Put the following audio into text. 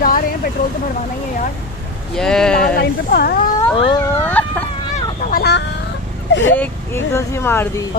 जा रहे हैं, पेट्रोल तो भरवाना ही है यार। लाइन पे ब्रेक एकदम से मार दी।